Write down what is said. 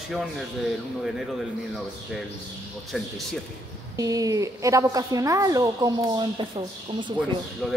Es del 1 de enero del 87. ¿Y era vocacional o cómo empezó? ¿Cómo surgió? Bueno, lo de